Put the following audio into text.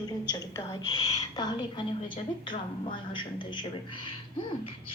উচ্চারিত হয়, তাহলে এখানে হয়ে যাবে ত্রম ময় হসন্ত হিসেবে।